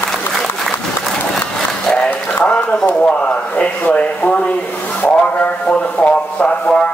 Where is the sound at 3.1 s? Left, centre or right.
Left.